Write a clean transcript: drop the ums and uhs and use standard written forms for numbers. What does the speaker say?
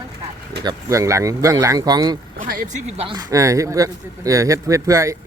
นี่ครับเบื้องหลังของ บ่ให้ FC ผิดหวัง เฮ็ดเพื่อ